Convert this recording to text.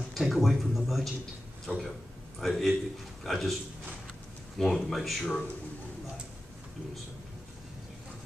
Take away from the budget. Okay. I just wanted to make sure that we were doing something.